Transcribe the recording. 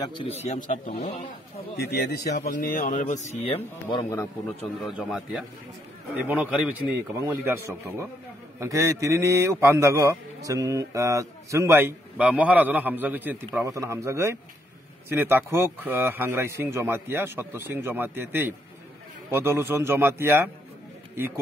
Chini CM sab tongo, TTAADC hapangni Honorable CM borom gwnang Purno Chandra Jamatia. Tei bono karwibo chini kwbangma leaders rok tongo. Hwnkhe tinini o pandago chwng bai ba Maharaja no hamjagwi, chini Tipra Motha no hamjagwi, chini takhuk Hangrai Singh Jamatia, Sotto Singh Jamatia tei Podolochon Jamatia, Iko.